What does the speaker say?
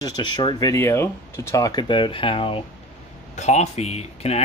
Just a short video to talk about how coffee can